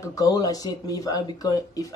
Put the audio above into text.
A goal I set me if